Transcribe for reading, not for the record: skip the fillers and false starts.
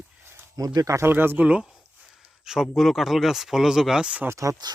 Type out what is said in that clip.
মধ্যে কাঁঠাল গাছগুলো, সবগুলো কাঁঠাল গাছ ফলজ গাছ, অর্থাৎ।